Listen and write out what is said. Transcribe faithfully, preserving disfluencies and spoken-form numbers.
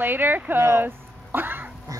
Later, cause. No.